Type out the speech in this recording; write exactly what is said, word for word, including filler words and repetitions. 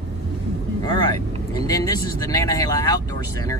All right, and then this is the Nantahala Outdoor Center.